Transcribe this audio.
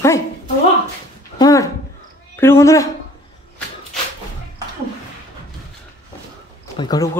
Hey. Phi ru con thôi. Phải có đâu.